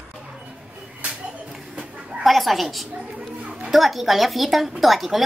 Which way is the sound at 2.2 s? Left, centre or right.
Centre.